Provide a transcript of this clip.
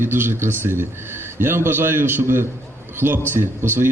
І дуже красиві. Я вам бажаю, щоб хлопці по своїм.